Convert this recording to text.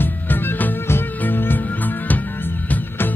(no speech)